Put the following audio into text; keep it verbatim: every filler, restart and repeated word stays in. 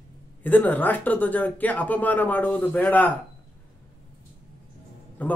ಇದನ್ನು ರಾಷ್ಟ್ರಧ್ವಜಕ್ಕೆ ಅಪಮಾನ ಮಾಡುವುದು ಬೇಡ. ನಮ್ಮ.